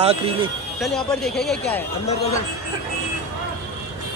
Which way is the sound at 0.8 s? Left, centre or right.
Centre.